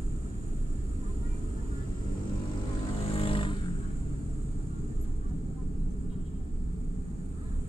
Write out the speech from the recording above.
(no speech)